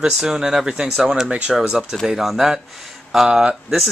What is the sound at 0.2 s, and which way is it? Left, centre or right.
Speech, centre.